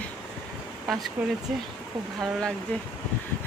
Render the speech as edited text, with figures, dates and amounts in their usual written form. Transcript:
পাশ করেছে, খুব ভালো লাগছে।